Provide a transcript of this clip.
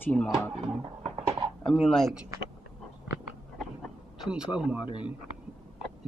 Modern. I mean, like 2012 modern.